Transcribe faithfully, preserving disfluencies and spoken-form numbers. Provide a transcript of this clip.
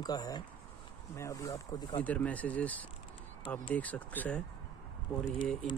का है। मैं अभी आपको दिखा, इधर मैसेजेस आप देख सकते हैं और ये इन।